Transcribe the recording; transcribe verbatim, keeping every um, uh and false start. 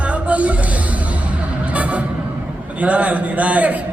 วันนี้ได้วันนี้ได้